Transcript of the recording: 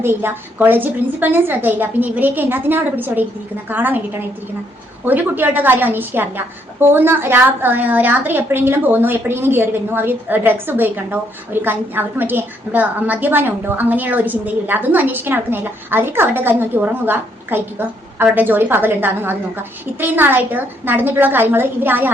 ശ്രദ്ധയില്ല, college പ്രിൻസിപ്പലിനും ശ്രദ്ധയില്ല. പിന്നെ ഇവരെയൊക്കെ എന്നാത്തിനാണ് അവിടെ പിടിച്ച് അവിടെ ഇരുത്തിയിരിക്കുന്നത്? കാണാൻ വേണ്ടിയിട്ടാണ് ഇരുത്തിയിരിക്കുന്നത്. ഒരു കുട്ടികളുടെ കാര്യം അന്വേഷിക്കാറില്ല. പോകുന്ന രാത്രി എപ്പോഴെങ്കിലും പോകുന്നു, എപ്പോഴെങ്കിലും കയറി വരുന്നു. അവർ ഡ്രഗ്സ് ഉപയോഗിക്കണ്ടോ, അവർക്ക് മറ്റേ നമ്മുടെ മദ്യപാനം ഉണ്ടോ, അങ്ങനെയുള്ള ഒരു ചിന്തയുമില്ല. അതൊന്നും അന്വേഷിക്കാൻ അവർക്ക് നേരില്ല. അവർക്ക് അവരുടെ കാര്യം നോക്കി ഉറങ്ങുക, കഴിക്കുക, അവരുടെ ജോലി പകലെന്താണെന്ന് അത് നോക്കുക. ഇത്രയും നാളായിട്ട് നടന്നിട്ടുള്ള കാര്യങ്ങൾ ഇവരാരും.